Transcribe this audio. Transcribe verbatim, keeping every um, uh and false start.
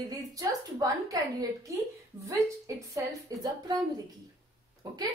There is just one candidate key which itself is a primary key. Okay.